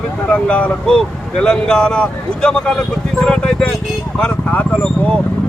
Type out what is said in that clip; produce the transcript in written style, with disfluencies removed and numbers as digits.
రంగాలకు తెలంగాణ ఉద్యమకారులకు గుర్తించినట్టయితే మన తాతలకు.